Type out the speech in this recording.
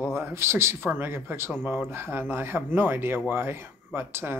64 megapixel mode, and I have no idea why, but